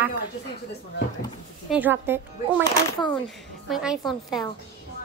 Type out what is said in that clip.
I dropped it. Oh, my iPhone. My iPhone fell.